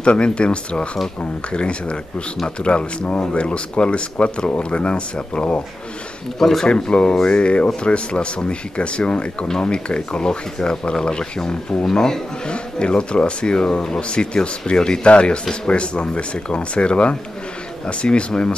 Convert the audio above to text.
Justamente hemos trabajado con Gerencia de Recursos Naturales, ¿no? De los cuales 4 ordenanzas se aprobó. Por ejemplo, otro es la zonificación económica ecológica para la región Puno. El otro ha sido los sitios prioritarios después donde se conservan. Asimismo hemos